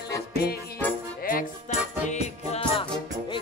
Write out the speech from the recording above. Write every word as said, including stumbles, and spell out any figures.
S P I Ekstatika.